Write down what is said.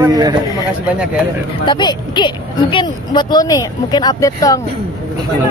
Terima kasih banyak ya. Tapi Ki, mungkin buat lo nih, mungkin update dong.